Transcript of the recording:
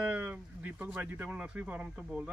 دیپک vegetable nursery farm توں بولدا۔